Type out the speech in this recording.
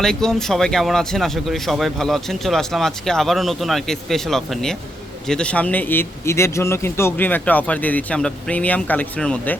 আলাইকুম, সবাই কেমন আছেন? আশা করি সবাই ভালো আছেন। চলে আসলাম আজকে আবারও নতুন আরেকটি স্পেশাল অফার নিয়ে। যেহেতু সামনে ঈদ, ঈদের জন্য কিন্তু অগ্রিম একটা অফার দিয়ে দিচ্ছি আমরা প্রিমিয়াম কালেকশনের মধ্যে।